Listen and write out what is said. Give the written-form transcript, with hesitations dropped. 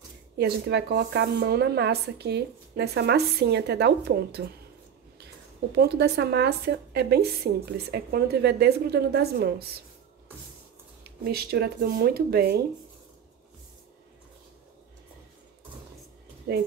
E a gente vai colocar a mão na massa aqui, nessa massinha, até dar o ponto. O ponto dessa massa é bem simples, é quando estiver desgrudando das mãos. Mistura tudo muito bem. Gente,